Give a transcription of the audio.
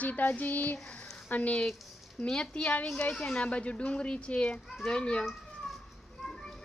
તાજી અને મેથી આવી ગઈ છે અને આ બાજુ ડુંગળી છે, જોઈ લ્યો.